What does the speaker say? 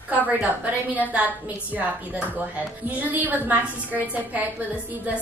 covered up. But I mean, if that makes you happy, then go ahead. Usually with maxi skirts, I pair it with a sleeveless